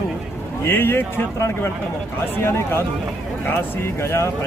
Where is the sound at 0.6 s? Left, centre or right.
Left.